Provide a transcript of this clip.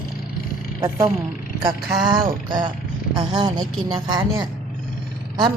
ผสมกับข้าวกับอาหารให้กินนะคะเนี่ย ถ้า